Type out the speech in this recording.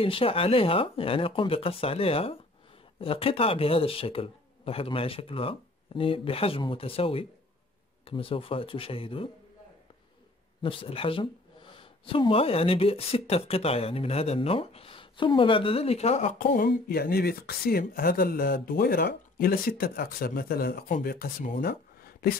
إنشاء عليها، يعني أقوم بقص عليها قطع بهذا الشكل. لاحظوا معي شكلها، يعني بحجم متساوي كما سوف تشاهدون، نفس الحجم. ثم يعني بستة قطع يعني من هذا النوع. ثم بعد ذلك أقوم يعني بتقسيم هذا الدويرة إلى 6 أقسام. مثلا أقوم بقسم هنا، ليس.